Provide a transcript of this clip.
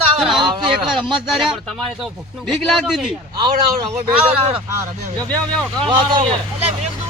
આ વખતે એકલા રમવા જ તાર્યા. પણ તમારે તો બીક લાગતી હતી. આવડે આવડે હવે બે જાજો. જો બે બે. એટલે મેં કીધું.